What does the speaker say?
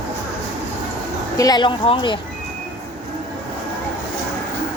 กินอะไรลองท้องดิ